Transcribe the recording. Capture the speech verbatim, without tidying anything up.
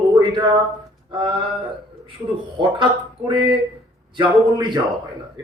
এটা আহ, শুধু হঠাৎ করে যাব বললেই যাওয়া হয় না।